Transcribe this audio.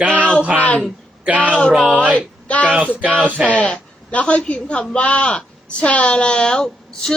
9,999 แชร์ แล้วค่อยพิมพ์คำว่า แชร์แล้ว